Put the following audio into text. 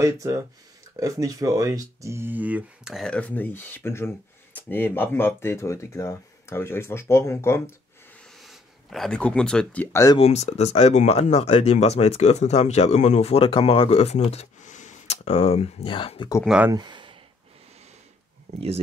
Heute öffne ich für euch die, öffne ich, ich bin schon, nee, Mappen-Update heute, klar. Habe ich euch versprochen, kommt. Ja, wir gucken uns heute das Album mal an, nach all dem, was wir jetzt geöffnet haben. Ich habe immer nur vor der Kamera geöffnet. Ja, wir gucken an. Ihr seht.